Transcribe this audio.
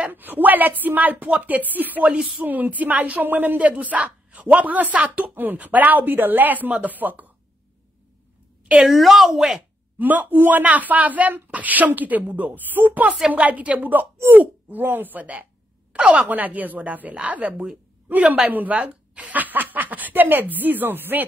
m? Ou wè lè ti malpwòpte, ti foli soumoun, ti madichon, mwen menm m te di w sa. W ap ranse a tout moun, but I'll be the last motherfucker. E lè w wè man ou an afè avè m, m pap janm kite bouda w. Si w panse m pral kite bouda w, ou wrong for that. Kilè w pa konn a kiyès w annafè la? Avè m wi. M janm bay moun vag? Te mèt 10 an, 20.